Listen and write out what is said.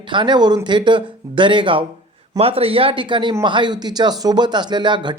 ठाण्यावरून थेट दरेगाव. मात्र या ठिकाणी महायुतीच्या सोबत असलेल्या.